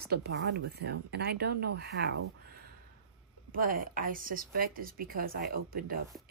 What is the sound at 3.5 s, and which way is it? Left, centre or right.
Speech, right.